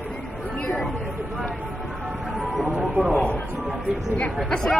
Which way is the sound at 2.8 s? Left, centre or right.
Centre.